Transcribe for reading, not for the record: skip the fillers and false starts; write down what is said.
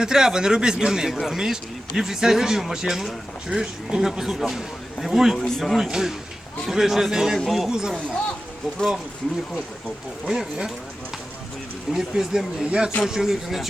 Не треба, не робись дурним, розумієш? Ліпше сядь собі в машину. Чуєш? Слухай, послухай мене. Не вуйку, не вуйку. Послухай ще Я як слово. в'їбу зараз нахуй. Попробуй. Мені похуй. Поняв, я? І не пизди мені. Я цього чоловіка не